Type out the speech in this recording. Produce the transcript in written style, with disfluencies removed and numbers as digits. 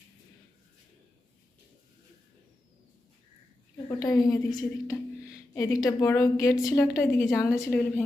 গোটাই ভেঙে দিয়েছে এদিকটা। এদিকটা বড় গেট ছিল একটা, এদিকে জানলা ছিল, এগুলো ভেঙে।